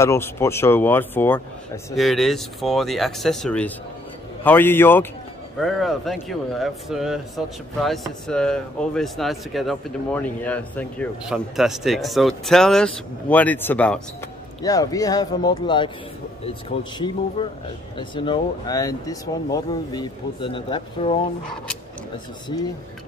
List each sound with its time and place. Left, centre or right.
0.0 s speech: centre
17.4 s speech: centre